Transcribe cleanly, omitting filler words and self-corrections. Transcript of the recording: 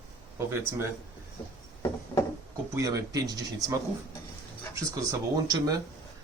Powiedzmy, kupujemy 5-10 smaków, wszystko ze sobą łączymy.